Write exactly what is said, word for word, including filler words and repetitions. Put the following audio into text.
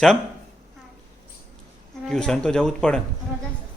ચમ? ટ્યુશન તો જવું જ પડે ને. રજા.